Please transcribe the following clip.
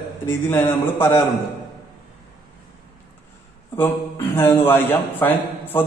രീതിയിൽ അതിനെ നമ്മൾ പറയാറുണ്ട്. അപ്പം ഞാനൊന്ന് വായിക്കാം. Find for.